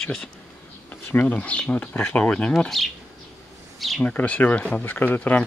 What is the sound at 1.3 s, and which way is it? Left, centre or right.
Speech, left.